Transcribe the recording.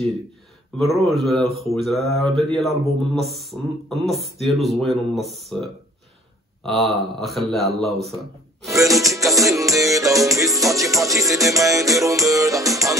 بالروج ولا الخوت، راه بان لي الألبوم النص ديالو زوين والنص اخليه على الله وصافي. بانو تشيكا سنديدا وميس فاتشي فاتشي سيدي ما يديرو ميردا.